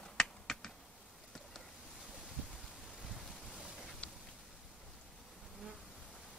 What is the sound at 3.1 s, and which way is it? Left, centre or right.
Boat, centre.